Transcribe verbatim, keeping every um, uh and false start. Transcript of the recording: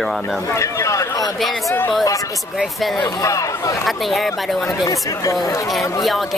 On them. Uh, being in the Super Bowl is, is a great feeling. I think everybody want to be in the Super Bowl, and we all.